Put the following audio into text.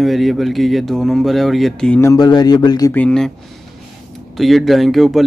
Variable की, ये 2 number है और ये 3 नंबर वेरिएबल की पिन है। तो ये ड्राइंग के ऊपर।